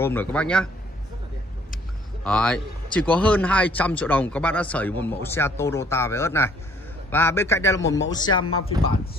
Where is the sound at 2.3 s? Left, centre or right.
Centre.